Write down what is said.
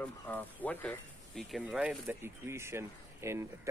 Of water, we can write the equation in.